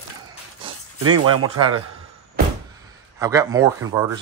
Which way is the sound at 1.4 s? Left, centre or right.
Centre.